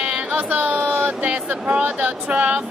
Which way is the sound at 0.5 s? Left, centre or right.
Right.